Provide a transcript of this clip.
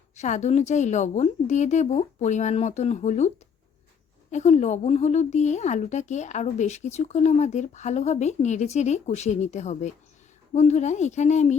স্বাদ অনুযায়ী লবণ, দিয়ে দেব পরিমাণ মতন হলুদ। এখন লবণ হলুদ দিয়ে আলুটাকে আরও বেশ কিছুক্ষণ আমাদের ভালোভাবে নেড়েচেড়ে কষিয়ে নিতে হবে। বন্ধুরা, এখানে আমি